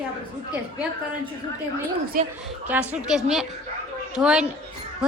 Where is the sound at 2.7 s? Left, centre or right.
Centre.